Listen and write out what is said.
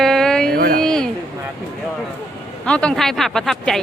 ย เราต้องถ่ายภาพประทับใจ